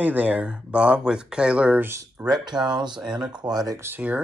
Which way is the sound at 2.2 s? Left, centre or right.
Right.